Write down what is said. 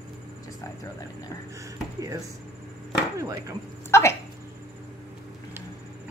Just thought I'd throw that in there. He is. We like him. Okay.